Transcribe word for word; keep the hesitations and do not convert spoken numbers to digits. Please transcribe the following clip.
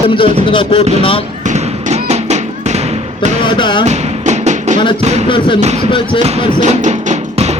క్షమించవలసిందిగా కోరుతున్నాం. తర్వాత మన chairperson, municipal chairperson.